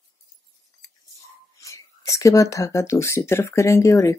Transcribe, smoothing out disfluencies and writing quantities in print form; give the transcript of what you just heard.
इसके बाद धागा दूसरी तरफ करेंगे और एक